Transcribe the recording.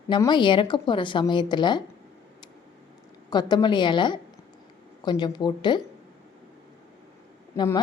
நம்ம இறக்க போகிற சமயத்தில் கொத்தமல்லி இலை கொஞ்சம் போட்டு நம்ம.